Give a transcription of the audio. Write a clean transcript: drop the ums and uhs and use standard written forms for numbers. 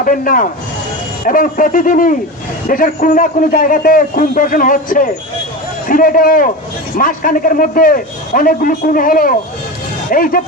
না এবং প্রতিদিনই দেশের কোনো না কোনো জায়গাতে খুন ধর্ষণ হচ্ছে। সিলেটেও মাসখানেকের মধ্যে অনেকগুলো খুন হলো। এই যে।